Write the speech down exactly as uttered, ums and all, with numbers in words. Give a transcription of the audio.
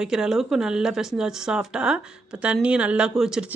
வைக்கிற அளவுக்கு நல்லா பிசைஞ்சாச்சு சாஃப்டாக. இப்போ தண்ணியும் நல்லா கொதிச்சிருச்சு.